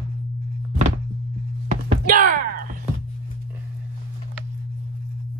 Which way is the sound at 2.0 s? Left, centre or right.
Right.